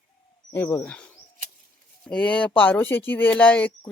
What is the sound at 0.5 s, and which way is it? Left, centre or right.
Speech, left.